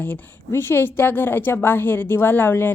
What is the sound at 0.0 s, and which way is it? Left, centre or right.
A woman's voice, left.